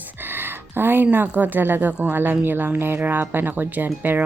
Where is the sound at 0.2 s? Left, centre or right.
Right.